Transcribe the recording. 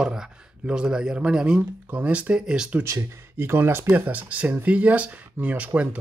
Los de la Germania Mint con este estuche y con las piezas sencillas ni os cuento.